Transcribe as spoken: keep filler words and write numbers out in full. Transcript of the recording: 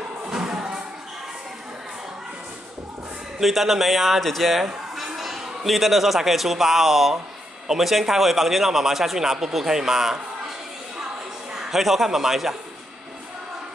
绿灯了没啊，姐姐？绿灯的时候才可以出发哦。我们先开回房间，让妈妈下去拿布布，可以吗？回头看妈妈一下。